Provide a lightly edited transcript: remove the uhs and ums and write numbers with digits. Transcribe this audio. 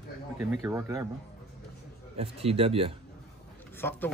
We can make it work there, bro. FTW. Fuck the